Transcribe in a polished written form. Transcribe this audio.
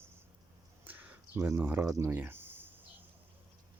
Виноградної.